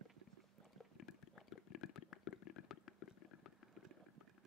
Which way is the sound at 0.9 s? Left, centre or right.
Left.